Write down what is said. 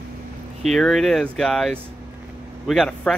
Here it is, guys. We got a fresh